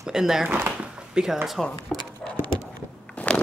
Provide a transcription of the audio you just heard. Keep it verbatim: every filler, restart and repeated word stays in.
in there because, hold on.